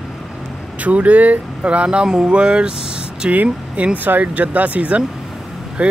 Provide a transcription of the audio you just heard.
Today Rana Movers team inside Jeddah season.